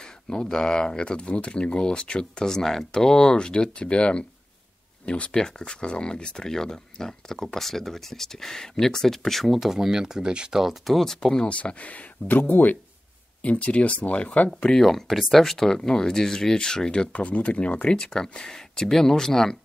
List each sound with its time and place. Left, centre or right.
0.0 s speech: centre
9.5 s speech: centre
10.6 s speech: centre
11.1 s speech: centre
11.4 s speech: left
13.4 s speech: left
14.6 s speech: centre
17.1 s speech: left
17.9 s speech: centre